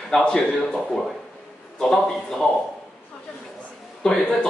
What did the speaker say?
然后企鹅就走过来，走到底之后，对，在走。